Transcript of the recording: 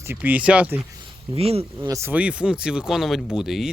250, він свої функції виконувати буде. І